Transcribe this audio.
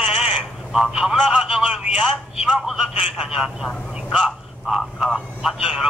다문화 가정을 위한 희망 콘서트를 다녀왔지 않습니까? 아까 봤죠, 여러분?